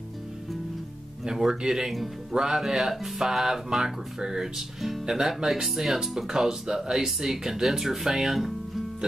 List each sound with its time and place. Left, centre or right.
1.2 s speech: centre
5.0 s speech: centre